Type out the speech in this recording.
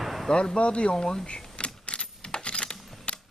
Right above the orange.